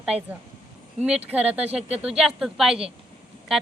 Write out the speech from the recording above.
मीठ खरं तर शक्यतो जास्तच पाहिजे. का?